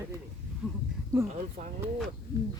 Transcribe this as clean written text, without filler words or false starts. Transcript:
เอาฟังโลด